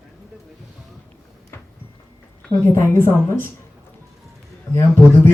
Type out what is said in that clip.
Okay, thank you so much. ഞാൻ പൊതുവെ.